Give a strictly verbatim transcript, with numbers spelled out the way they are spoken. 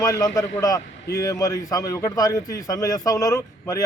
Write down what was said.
అందరూ కూడా ఈ మరి సమ్మె ఒకటి తారీఖు నుంచి సమ్మె చేస్తూ ఉన్నారు. మరి.